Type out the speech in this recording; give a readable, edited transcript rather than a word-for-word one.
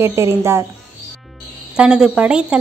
கேட்டறிந்தார். தனது படை.